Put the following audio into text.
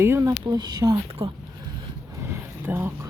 Спортивна площадка. Так.